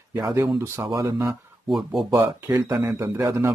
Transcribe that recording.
ಯಾವುದೇ ಒಂದು ಸವಾಲನ್ನ ಒಬ್ಬ ಕೇಳ್ತಾನೆ ಅಂತಂದ್ರೆ ಅದನ್ನ.